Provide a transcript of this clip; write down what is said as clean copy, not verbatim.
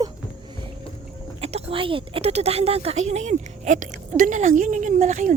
Ito, quiet. Ito, dahan-dahan ka. Ayun, ayun. Ito, doon na lang. Yun, yun, yun. Malaki yun.